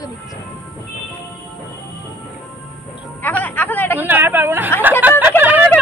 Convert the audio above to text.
এখন এখন এটা না, আর পারবো না।